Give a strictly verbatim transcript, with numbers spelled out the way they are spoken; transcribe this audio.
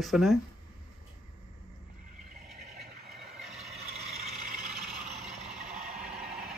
For now.